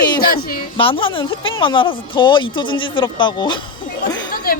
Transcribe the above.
이 자식. 만화는 흑백 만화라서 더 이토준지스럽다고. 진짜.